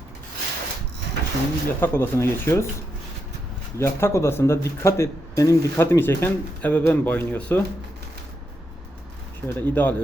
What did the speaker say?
Şimdi yatak odasına geçiyoruz. Yatak odasında benim dikkatimi çeken ebeveyn banyosu. Şöyle ideal.